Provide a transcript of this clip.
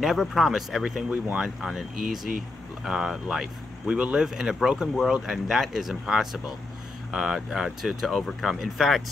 Never promised everything we want on an easy life. We will live in a broken world, and that is impossible to overcome. In fact,